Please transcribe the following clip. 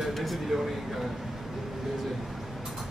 Dente di leone in inglese.